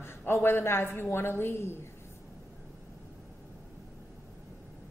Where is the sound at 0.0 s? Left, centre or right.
Left.